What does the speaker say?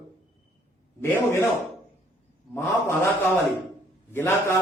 మేము వినం, మాకు అలా కావాలి, ఇలా కావాలి.